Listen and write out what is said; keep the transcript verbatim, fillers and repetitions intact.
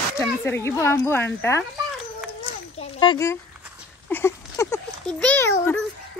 ക്ഷമച്ചിറക്കി പോകാൻ പോവാണ് ട്ടാ. ഇത് ഒരു.